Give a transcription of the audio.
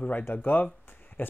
Copyright.gov.